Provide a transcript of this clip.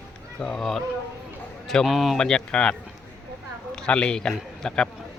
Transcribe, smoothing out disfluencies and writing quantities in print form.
ก็ ชมบรรยากาศ ทะเลกันนะครับ